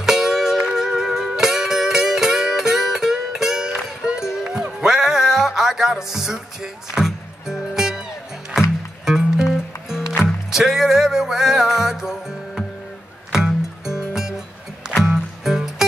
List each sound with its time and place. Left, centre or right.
0.0 s music: centre
15.4 s music: centre